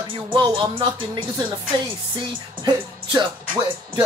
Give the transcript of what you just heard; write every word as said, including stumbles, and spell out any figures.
W O, I'm knocking niggas in the face, see? Hit ya with the